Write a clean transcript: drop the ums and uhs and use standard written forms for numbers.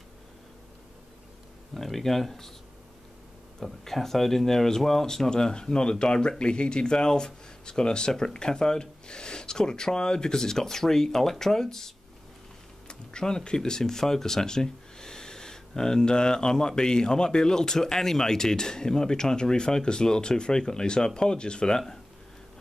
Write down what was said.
There we go. Got a cathode in there as well. It's not a directly heated valve. It's got a separate cathode. It's called a triode because it's got three electrodes. I'm trying to keep this in focus actually, and I might be a little too animated. It might be trying to refocus a little too frequently, so apologies for that.